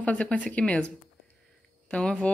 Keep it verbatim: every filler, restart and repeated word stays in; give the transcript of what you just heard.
Vou fazer com esse aqui mesmo. Então, eu vou